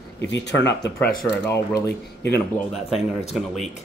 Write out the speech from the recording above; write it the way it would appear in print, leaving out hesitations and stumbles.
If you turn up the pressure at all, really, you're going to blow that thing or it's going to leak.